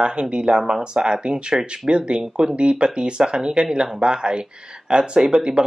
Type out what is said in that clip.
Hindi lamang sa ating church building kundi pati sa kani-kanilang bahay at sa iba't ibang